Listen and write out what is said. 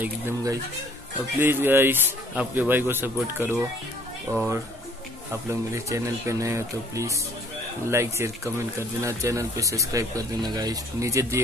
एकदम गाइस। और please guys आपके भाई को सपोर्ट करो, और आप लोग मेरे चैनल पे नए हो तो please like share comment कर देना, चैनल पे सब्सक्राइब कर देना गाइस। नीचे दिए।